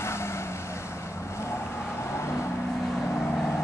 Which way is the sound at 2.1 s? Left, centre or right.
Left.